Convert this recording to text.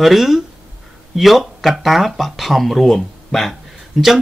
ឬយកកត្តាបឋមរួម។ បាទ អញ្ចឹង។